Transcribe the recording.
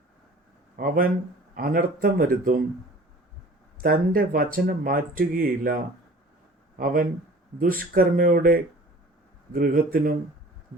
അവൻ അനർത്ഥം വരുത്തും, തന്റെ വചനം മാറ്റുകയില്ല. അവൻ ദുഷ്കർമ്മിയുടെ ഗൃഹത്തിനും.